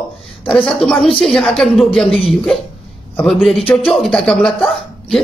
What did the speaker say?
Tak ada satu manusia yang akan duduk diam diri, okey? Apabila dicocok, kita akan melatah, okey?